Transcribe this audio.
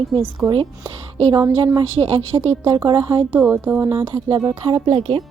Miss করি। এই রমজান মাসে একসাথে ইফতার করা হয় তো না থাকলে আবার খারাপ লাগে।